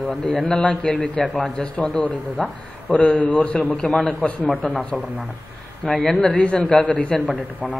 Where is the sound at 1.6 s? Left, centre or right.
Centre.